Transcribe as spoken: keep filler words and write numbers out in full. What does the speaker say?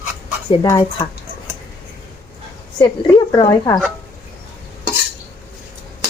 เสียดายผัก เสร็จเรียบร้อยค่ะ